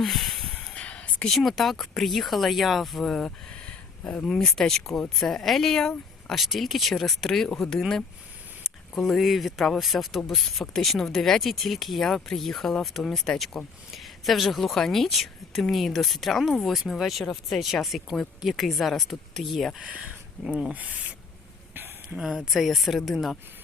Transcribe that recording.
Скажімо так, приїхала я в містечко це Елія аж тільки через 3 години, коли відправився автобус. Фактично в 9 тільки я приїхала в то містечко. Це вже глуха ніч, темніє досить рано, в 8 вечора, в цей час, який зараз тут є, це є середина.